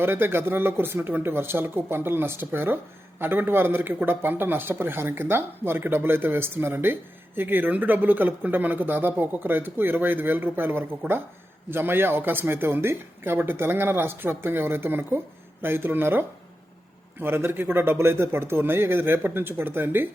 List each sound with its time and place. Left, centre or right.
0.0 s a man's voice: right